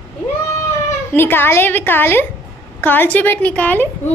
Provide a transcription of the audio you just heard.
నీ కాలేవి? కాలు కాలు చూపెట్టు నీ కాలు.